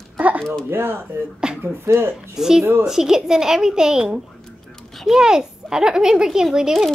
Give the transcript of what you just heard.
Well, yeah, you can fit. She'll do it. She gets in everything. Yes, I don't remember Kinsley doing